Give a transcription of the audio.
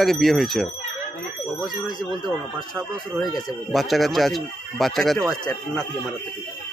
আগে বিয়ে হয়েছে? ক বছর হয়েছে বলতে পারবো না, 5-7 বছর হয়ে গেছে বোধহয়। বাচ্চা কাচ্চা আছে? বাচ্চা কাচ্চা? একটা বাচ্চা, একটা নাতি আমার এতটুকু।